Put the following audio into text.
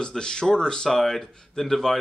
The shorter side then divided.